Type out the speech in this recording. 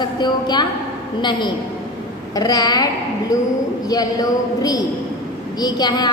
सकते हो क्या? नहीं। Red, blue, yellow, green, ये क्या है?